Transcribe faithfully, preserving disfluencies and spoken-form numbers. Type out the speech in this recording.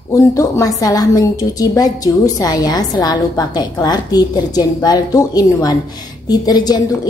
Untuk masalah mencuci baju, saya selalu pakai Klar deterjen bal two in one. Deterjen two.